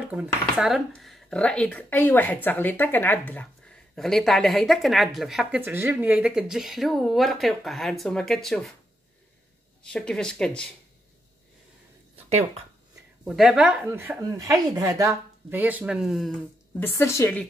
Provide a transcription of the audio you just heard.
لكم نحترم الرأي اي واحد. تغليطه كنعدلها، غليطه على هيدا كنعدلها، بحق كتعجبني هيدا، كتجي حلوة رقيقه. ها نتوما كتشوفوا شوف كيفاش كتجي رقيقه. ودابا نحيد هذا باش ما نبسلش عليكم.